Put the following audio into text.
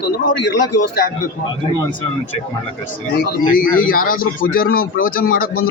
ಅಂದ್ರೆ ಅವ್ರಿಗೆ ಇರ್ಲಾಕ ವ್ಯವಸ್ಥೆ ಆಗ್ಬೇಕು. ಅದನ್ನು ಒಂದ್ಸಲ ನಾನು ಚೆಕ್ ಮಾಡ್ಲಕ್ಕೆ ಹಚ್ತೀನಿ. ಈಗ ಯಾರಾದ್ರೂ ಪೂಜಾರ್ನು ಪ್ರವಚನ ಮಾಡಕ್ ಬಂದ್ರು.